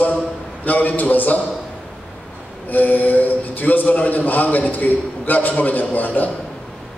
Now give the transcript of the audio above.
N'ababitubaza, ntitubibazwa n'abanyamahanga, nitwe ubwacu nk'Abanyarwanda.